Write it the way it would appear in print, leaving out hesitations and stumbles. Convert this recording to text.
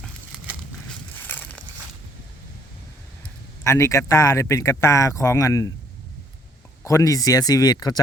อันนี้กะต่าเนี่ยเป็นกะต่าของอันคนที่เสียชีวิตเขาเจ้า